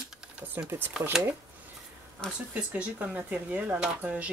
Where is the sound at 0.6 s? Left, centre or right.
Right.